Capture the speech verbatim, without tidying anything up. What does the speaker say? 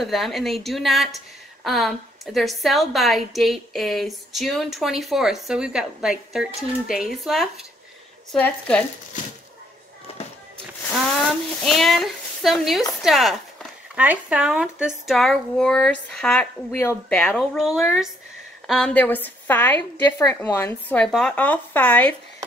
Of them, and they do not, um, their sell-by date is June twenty-fourth, so we've got like thirteen days left, so that's good. Um, and some new stuff. I found the Star Wars Hot Wheel Battle Rollers. Um, there was five different ones, so I bought all five.